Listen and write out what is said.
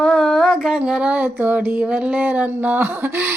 గంగరాయతోడి వల్లేరన్నా.